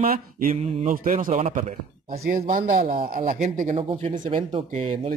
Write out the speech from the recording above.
Y no, ustedes no se la van a perder. Así es, banda, a la gente que no confió en ese evento, que no le